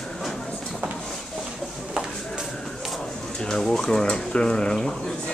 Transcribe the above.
Okay, I walk around, turn around.